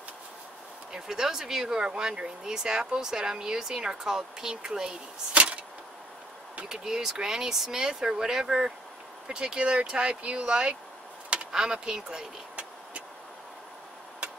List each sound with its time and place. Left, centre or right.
0.9 s speech: centre
5.3 s vehicle: right
6.7 s speech: centre